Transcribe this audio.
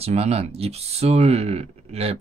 지만은 입술에.